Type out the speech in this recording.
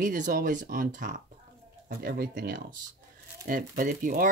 Meat is always on top of everything else. But if you are